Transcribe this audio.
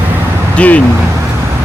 Dune.